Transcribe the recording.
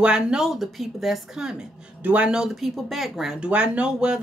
I know the people that's coming? Do I know the people background? Do I know whether